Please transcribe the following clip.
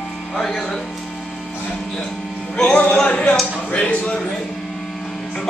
All right, you guys ready? Yeah. Well, horrible idea. Ready as ever.